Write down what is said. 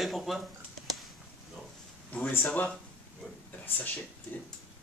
Pourquoi? Non. Vous voulez savoir? Oui. Alors sachez.